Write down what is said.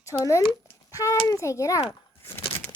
저는 파란색이랑.